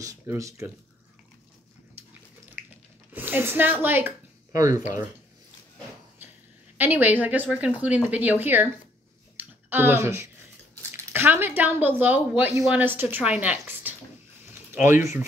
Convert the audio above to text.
It was good. It's not like... How are you, Father? Anyways, I guess we're concluding the video here. Delicious. Comment down below what you want us to try next. All you.